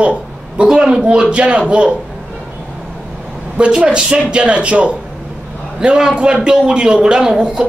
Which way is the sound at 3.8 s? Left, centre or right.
Centre.